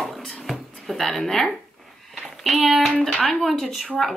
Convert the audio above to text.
Let's put that in there. And I'm going to try,